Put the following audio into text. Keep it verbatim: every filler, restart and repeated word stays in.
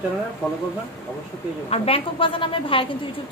চ্যানেলে ফলো করবেন, অবশ্যই পেয়ে যাবেন। আর ব্যাংকক বাজার নামে ভাইয়া কিন্তু ইউটিউব।